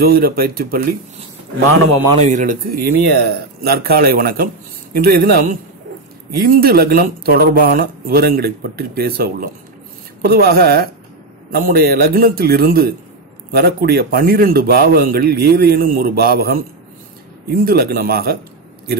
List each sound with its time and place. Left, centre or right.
0.0 s speech: right
2.1 s speech: right
17.6 s speech: right